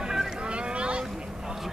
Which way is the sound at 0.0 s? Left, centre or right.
Centre.